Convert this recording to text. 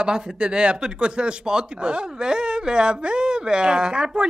Μάθετε νέα από τον οικοθεσπότημος. Βέβαια, βέβαια. Έντγκαρ, πολύ.